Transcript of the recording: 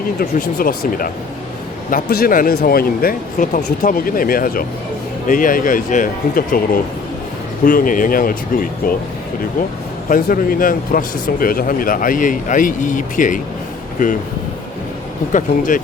좀 조심스럽습니다. 나쁘진 않은 상황인데 그렇다고 좋다 보기는 애매하죠. AI가 이제 본격적으로 고용에 영향을 주고 있고, 그리고 관세로 인한 불확실성도 여전합니다. IEEPA, 그 국가 경제.